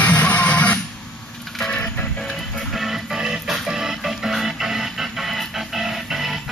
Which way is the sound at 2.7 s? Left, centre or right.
Centre.